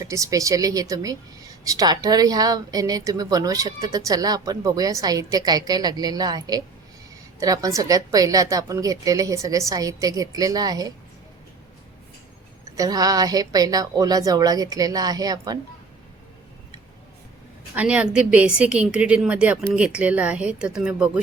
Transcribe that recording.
Specially हे तुम्ही starter ह्या याने तुम्ही बनवू शकता. तर चला आपण बघूया साहित्य काय काय लागलेलं आहे. तर आपण सगळ्यात पहिलं आता आपण घेतलेलं हे सगळे साहित्य घेतलेलं आहे. तर हा आहे पहिला ओला जवळा घेतलेला आहे आपण आणि अगदी बेसिक इन्ग्रेडियंटमध्ये आपण घेतलेलं आहे. तर तुम्ही बघू.